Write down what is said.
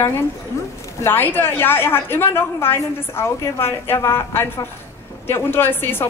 Leider, ja, er hat immer noch ein weinendes Auge, weil er war einfach der Untreue Seesom.